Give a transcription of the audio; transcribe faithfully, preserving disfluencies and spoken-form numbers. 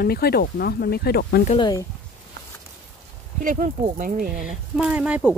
มันไม่ค่อยดกเนาะมันไม่ค่อยดกมันก็เลย พี่เล็กเพิ่งปลูกไหมหรือยังไงนะ ไม่ไม่ปลูก